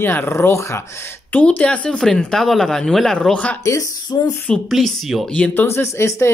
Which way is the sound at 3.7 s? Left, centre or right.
Left.